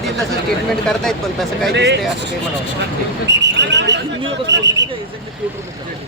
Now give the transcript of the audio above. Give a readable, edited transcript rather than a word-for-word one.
तसं स्टेटमेंट करतायत, पण तसं काही दिसतंय असं काही मला वाटतं. हिंदी में बस बोल दीजिएगा, exactly court room.